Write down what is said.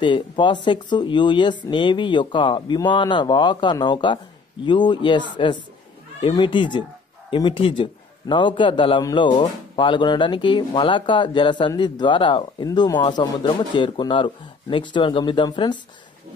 Passex US navy యొక్క విమాన వాహక నౌక యుఎస్ఎస్ ఎమిటిజ్ నౌకాదళంలో పాల్గొనడానికి మలాకా జలసంధి ద్వారా హిందూ మహాసముద్రము చేరుకున్నారు. నెక్స్ట్ వన్ గమనిద్దాం ఫ్రెండ్స్.